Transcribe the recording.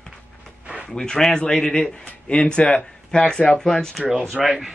We translated it into Paxahau punch drills, right?